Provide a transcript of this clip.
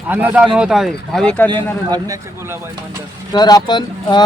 अन्नदान होत आहे भाविकांना येणारे. तर आपण.